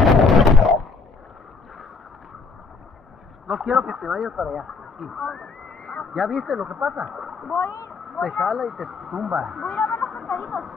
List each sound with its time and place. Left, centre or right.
0.0 s a sound: centre
3.6 s speech: centre
6.1 s speech: centre
7.5 s speech: left
7.9 s speech: centre